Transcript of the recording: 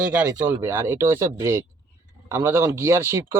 গাড়ি চলবে। আর এটা হচ্ছে ব্রেক। আমরা যখন গিয়ার শিফট।